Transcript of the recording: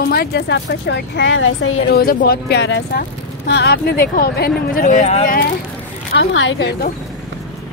Much. जैसा आपका shirt है वैसा ये रोज़ है, बहुत प्यारा सा। हाँ, आपने देखा होगा, इन्होंने मुझे रोज़ दिया है। आप हाई कर दो।